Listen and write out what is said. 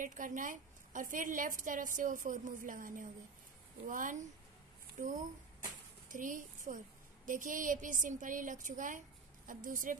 करना है और फिर लेफ्ट तरफ से वो 4 मूव लगाने होंगे। 1 2 3 4। देखिए ये पीस सिंपल ही लग चुका है। अब दूसरे।